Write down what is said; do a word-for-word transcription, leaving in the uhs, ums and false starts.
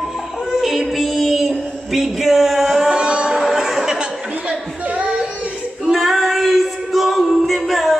Ibibigay. Nais kong di ba?